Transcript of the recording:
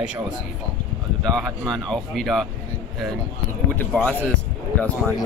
Aussieht. Also da hat man auch wieder eine gute Basis, dass man